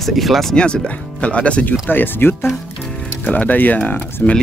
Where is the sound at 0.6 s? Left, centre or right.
Centre.